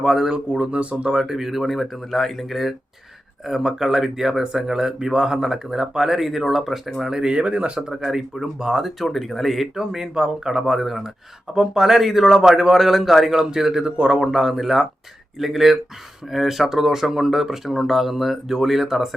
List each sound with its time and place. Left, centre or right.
0.0 s speech: centre
0.3 s speech: right
1.1 s speech: centre
7.2 s speech: right
8.0 s speech: centre
9.0 s speech: centre
9.7 s speech: centre
10.7 s speech: centre
11.5 s speech: centre
13.8 s speech: right
14.2 s speech: centre